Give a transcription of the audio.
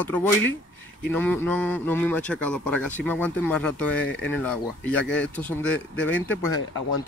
Boilies y no muy machacado, para que así me aguanten más rato en el agua. Y ya que estos son de 20, pues aguantan.